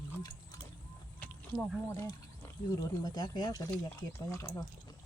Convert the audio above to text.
บอกหมู่เด้ อยู่โดนมาจักแล้วก็ได้อยากเก็บไปจักแล้วเนาะ